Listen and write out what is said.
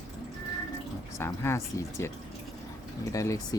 6 3 5 4 7 นี่ได้เลข